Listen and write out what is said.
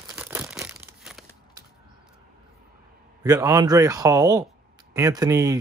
We got Andre Hall, Anthony